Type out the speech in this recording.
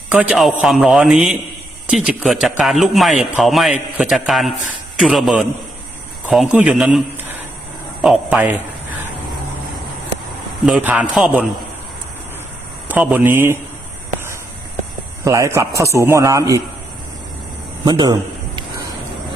ก็จะเอาความร้อนนี้ที่จะเกิดจากการลุกไหม้เผาไหม้เกิดจากการจุดระเบิด ของเครื่องยนต์นั้น ออกไป โดยผ่านท่อบน ท่อบนนี้ ไหลกลับเข้าสู่หม้อน้ำอีก เหมือนเดิม